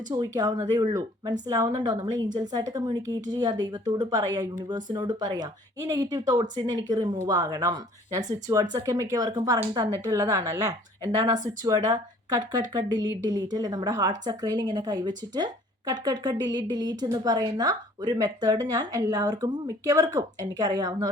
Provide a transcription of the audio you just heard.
ചോദിക്കാവുന്നതേ ഉള്ളൂ. മനസ്സിലാവുന്നുണ്ടോ? നമ്മൾ ഏഞ്ചൽസായിട്ട് കമ്മ്യൂണിക്കേറ്റ് ചെയ്യുക, ദൈവത്തോട് പറയുക, യൂണിവേഴ്സിനോട് പറയുക, ഈ നെഗറ്റീവ് തോട്ട്സിൽ നിന്ന് എനിക്ക് റിമൂവ് ആകണം. ഞാൻ സ്വിച്ച് വേർഡ്സ് ഒക്കെ മിക്കവർക്കും പറഞ്ഞു തന്നിട്ടുള്ളതാണല്ലേ. എന്താണ് ആ switch word? Cut cut cut delete delete അല്ലേ? നമ്മുടെ ഹാർട്ട് ചക്രയിൽ ഇങ്ങനെ കൈവച്ചിട്ട് cut cut cut delete delete എന്ന് പറയുന്ന ഒരു മെത്തേഡ് ഞാൻ എല്ലാവർക്കും, മിക്കവർക്കും എനിക്കറിയാവുന്ന.